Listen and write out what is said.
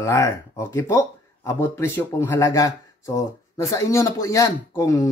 Okay po? Abot presyo pong halaga. So, nasa inyo na po yan kung